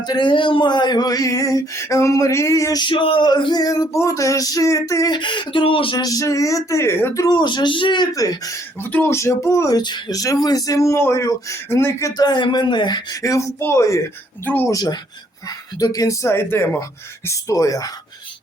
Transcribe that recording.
Тримаю і мрію, що він буде жити, друже, жити, друже, жити, друже, будь живи зі мною, не кидай мене і в бої, друже, до кінця йдемо стоя.